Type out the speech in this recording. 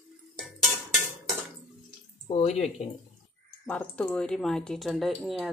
കോരി വയ്ക്കാം. വറുത്ത് കോരി മാറ്റിയിട്ടുണ്ട്. ഇനി.